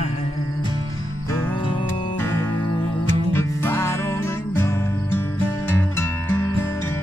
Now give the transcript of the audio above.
Oh, if I'd only known.